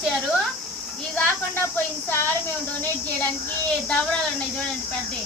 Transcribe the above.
ఇచ్చారు. ఇవి కాకుండా పోయినసారి మేము డొనేట్ చేయడానికి దవరాలు ఉన్నాయి చూడండి పెద్ద.